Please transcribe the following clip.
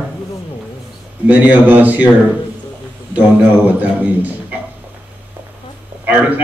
Many of us here don't know what that means. Artifact?